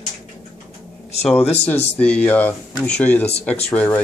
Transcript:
So this is the, let me show you this x-ray right.